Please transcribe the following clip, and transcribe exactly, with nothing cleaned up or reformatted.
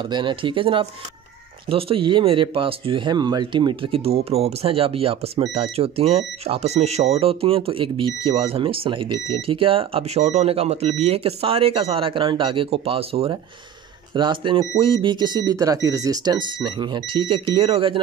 देना है, ठीक है जनाब। दोस्तों ये मेरे पास जो है मल्टीमीटर की दो प्रोब्स हैं। जब ये आपस में टच होती हैं, आपस में शॉर्ट होती हैं, तो एक बीप की आवाज़ हमें सुनाई देती है, ठीक है। अब शॉर्ट होने का मतलब ये है कि सारे का सारा करंट आगे को पास हो रहा है, रास्ते में कोई भी किसी भी तरह की रेजिस्टेंस नहीं है, ठीक है। क्लियर हो गया जनाब।